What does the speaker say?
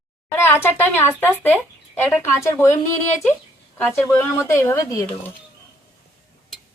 আরে আচারটা আমি আস্তে আস্তে একটা কাঁচের বয়ম নিয়ে নিয়েছি, কাঁচের বয়মের মধ্যে এইভাবে দিয়ে দেবো।